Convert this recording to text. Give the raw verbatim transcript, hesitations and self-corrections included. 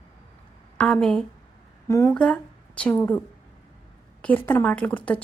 ఆమె మూగ చెవుడు. కీర్తన మాటలు గుర్తొచ్చాయి.